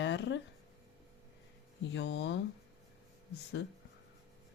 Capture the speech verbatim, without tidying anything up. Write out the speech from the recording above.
Р, Йо, З.